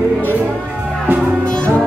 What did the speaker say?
(no speech)